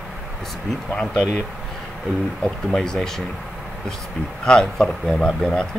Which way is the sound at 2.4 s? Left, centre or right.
Centre.